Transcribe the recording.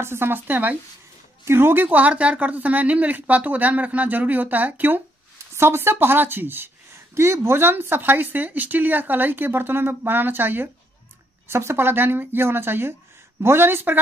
से समझते हैं भाई कि रोगी को आहार तैयार करते समय निम्नलिखित बातों को ध्यान में रखना जरूरी होता है। क्यों? सबसे पहला चीज कि भोजन सफाई से स्टील या कलई के बर्तनों में बनाना चाहिए। सबसे पहला ध्यान ये होना चाहिए। भोजन इस प्रकार।